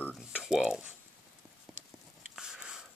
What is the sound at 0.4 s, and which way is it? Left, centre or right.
Cutlery, centre.